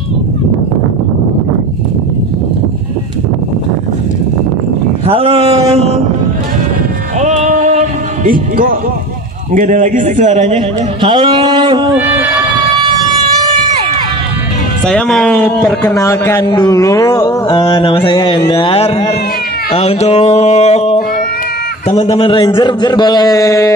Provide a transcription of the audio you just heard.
Halo. Halo. Ih, kok nggak ada lagi sih suaranya? Halo. Saya mau perkenalkan dulu, nama saya Endar. Untuk teman-teman Ranger boleh.